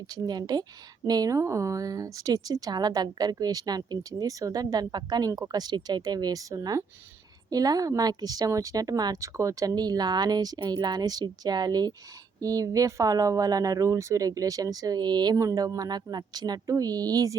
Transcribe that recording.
అంటే నేను స్టిచ్ చాలా దగ్గరికి వేసిన అనిపించింది. సో that దాని పక్కన ఇంకొక స్టిచ్ అయితే వేస్తున్నా. ఇలా మనకి ఇష్టం వచ్చినట్టు మార్చుకోవచ్చండి. ఇలానే స్టిచ్ చేయాలి, ఇవే ఫాలో అవ్వాలన్న రూల్స్ రెగ్యులేషన్స్ ఏముండవు. మనకు నచ్చినట్టు ఈజీ.